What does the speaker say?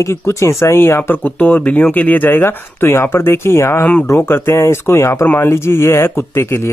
कि कुछ हिस्सा ही यहाँ पर कुत्तों और बिल्लियों के लिए जाएगा। तो यहाँ पर देखिए, यहाँ हम ड्रॉ करते हैं इसको। यहाँ पर मान लीजिए ये है कुत्ते के लिए।